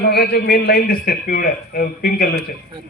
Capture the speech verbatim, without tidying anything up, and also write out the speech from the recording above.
भागाचे main line दिसते पिवळ्या, पिंक कलरचे.